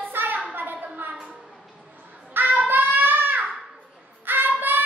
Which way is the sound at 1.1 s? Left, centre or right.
Right.